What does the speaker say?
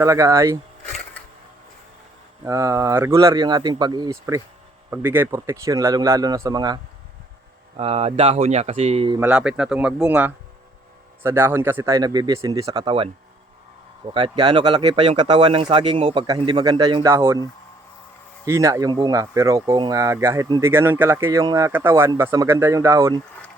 Talaga ay regular yung ating pag-i-spray, pagbigay protection, lalong-lalo na sa mga dahon niya kasi malapit na itong magbunga. Sa dahon kasi tayo nagbibis, hindi sa katawan. So kahit gaano kalaki pa yung katawan ng saging mo, pagka hindi maganda yung dahon, hina yung bunga. Pero kung kahit hindi ganun kalaki yung katawan, basta maganda yung dahon,